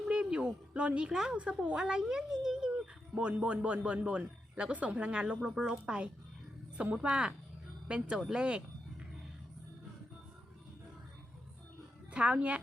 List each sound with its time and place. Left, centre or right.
0.1 s a sound: centre
1.4 s speech: centre
12.1 s speech: centre